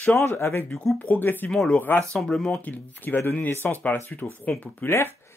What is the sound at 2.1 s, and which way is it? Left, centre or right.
Speech, centre.